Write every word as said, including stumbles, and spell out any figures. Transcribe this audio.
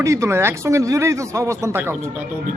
তো নয়, একসঙ্গে দুজনেই তো সহাবস্থান থাকা উচিত। ওটা তো।